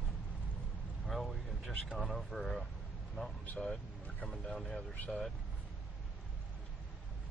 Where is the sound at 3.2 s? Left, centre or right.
Centre.